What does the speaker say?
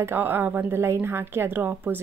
ಒಂದು ಲೈನ್ ಹಾಕಿ ಅದ್ರ ಆಪೋಸಿಟ್.